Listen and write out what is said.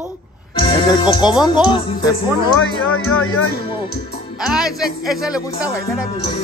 En el Cocobongo se pone. ¡Ay, ay, ay, ay! Ah, ese le gusta bailar a mi.